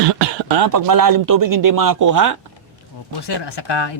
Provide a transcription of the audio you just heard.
Ah, pag malalim tubig, hindi makakuha? Opo sir, saka.